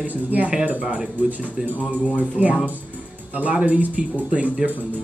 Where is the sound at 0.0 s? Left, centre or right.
Right.